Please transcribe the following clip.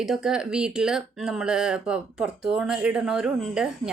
ഇതൊക്കെ വീട്ടിൽ നമ്മൾ ഇപ്പോൾ പുറത്തു പോകണ ഇടണവരുണ്ട്.